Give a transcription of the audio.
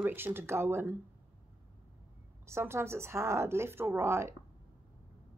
Direction to go in. Sometimes it's hard, left or right.